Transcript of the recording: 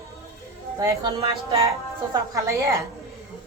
তো এখন মাছটা চোচা ফালাইয়া।